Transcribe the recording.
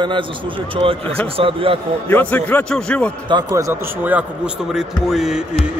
Je najzaslužniji čovjek, ja sam sad u jako... I on se kraće u život. Tako je, zato što smo u jako gustom ritmu i